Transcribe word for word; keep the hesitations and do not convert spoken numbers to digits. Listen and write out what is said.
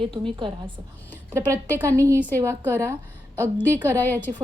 तुम्ही करा असं. तर प्रत्येकाने ही सेवा करा, अगदी करा, याचे.